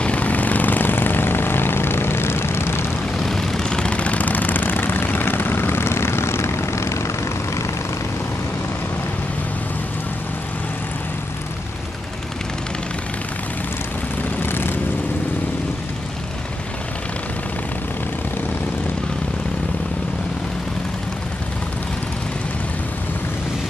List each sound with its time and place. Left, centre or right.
0.0 s vehicle: left
3.3 s vehicle: centre; by 7.1 s left
14.4 s vehicle: left